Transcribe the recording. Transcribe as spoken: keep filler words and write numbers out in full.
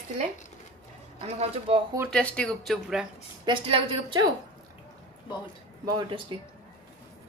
ଥିଲେ ଆମେ ଖାଉଛୁ ବହୁତ ଟେଷ୍ଟି ଗୁପଚୁପ। ପୁରା ଟେଷ୍ଟି ଲାଗୁଛି ଗୁପଚୁପ। ବହୁତ। ବହୁତ ଟେଷ୍ଟି।